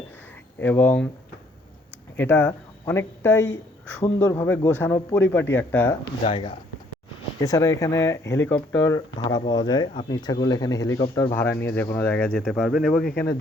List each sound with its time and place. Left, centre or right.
0.6 s speech: centre
2.1 s speech: centre
6.2 s speech: left; by 13.1 s centre